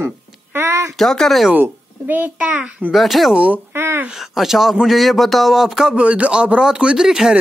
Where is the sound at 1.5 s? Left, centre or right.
Right.